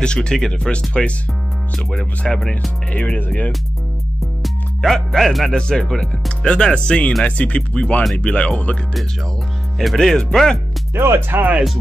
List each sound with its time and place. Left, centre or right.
0.0 s speech: centre
2.9 s speech: left
4.4 s music: centre
5.5 s speech: centre
9.8 s speech: centre
11.0 s speech: right